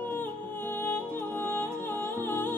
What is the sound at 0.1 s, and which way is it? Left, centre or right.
Music, left.